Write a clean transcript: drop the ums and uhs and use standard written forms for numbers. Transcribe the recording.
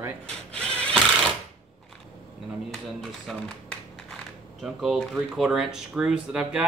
Right? And then I'm using just some junk old 3/4 inch screws that I've got.